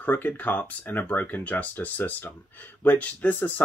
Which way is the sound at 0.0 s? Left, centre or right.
Left.